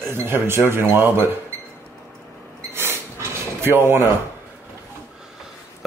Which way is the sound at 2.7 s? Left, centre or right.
Right.